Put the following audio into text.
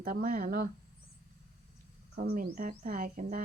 ตามาเนาะ คอมเมนต์ทักทายกันได้